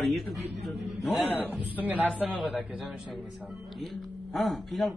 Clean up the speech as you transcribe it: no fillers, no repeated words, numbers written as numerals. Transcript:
Yirtilib ketibdi. Nima bo'ldi? Ustimga narsam yo'q edi, akajon, o'shanga sal. Ha, qiynalib.